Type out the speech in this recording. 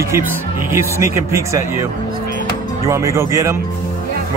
He keeps sneaking peeks at you. You want me to go get him? Yeah.